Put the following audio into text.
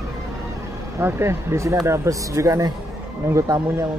Oke, di sini ada bus juga nih, nunggu tamunya.